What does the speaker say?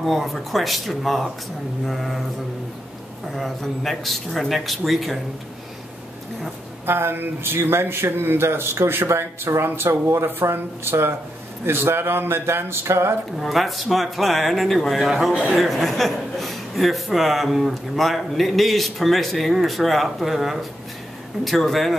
More of a question mark than next weekend. Yeah. And you mentioned Scotiabank Toronto Waterfront. Is that on the dance card? Well, that's my plan anyway. I hope if my knees permitting throughout until then.